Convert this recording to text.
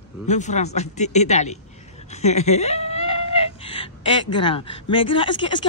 Même France ak Italie. Eh grand, mais grand, est-ce que.